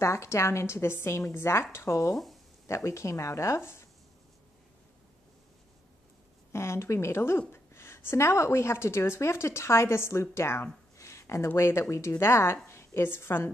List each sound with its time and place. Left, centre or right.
0.0 s a woman's voice: left
6.5 s a woman's voice: left